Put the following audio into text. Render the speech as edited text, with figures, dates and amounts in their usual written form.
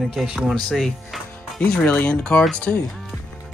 In case you want to see, he's really into cards too.